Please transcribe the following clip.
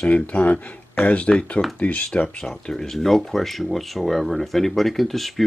Same time as they took these steps out. There is no question whatsoever, and if anybody can dispute